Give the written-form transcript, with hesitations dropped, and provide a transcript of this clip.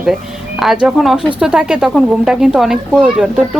আর যখন অসুস্থ থাকে তখন ঘুমটা কিন্তু অনেক প্রয়োজন। তো।